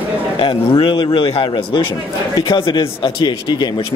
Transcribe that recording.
And really, really high resolution. Because it is a THD game, which